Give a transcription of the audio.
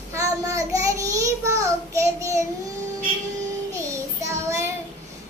हम गरीबों के दिन भी सवर।